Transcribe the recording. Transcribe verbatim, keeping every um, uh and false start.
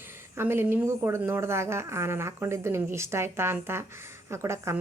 ಆಮೇಲೆ ನಿಮಗೂ ಕೂಡ ನೋಡಿದಾಗ ನಾನು ಹಾಕ್ಕೊಂಡಿದ್ದು ನಿಮ್ಗೆ ಇಷ್ಟ ಆಯಿತಾ ಅಂತ ಕೂಡ ಕಮೆಂಟ್.